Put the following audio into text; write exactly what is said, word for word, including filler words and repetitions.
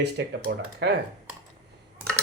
Best একটা product. হ্যাঁ।